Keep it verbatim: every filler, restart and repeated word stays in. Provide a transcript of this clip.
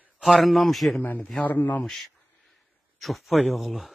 Harınlamış ermənidir, harınlamış. Köpək oğlu.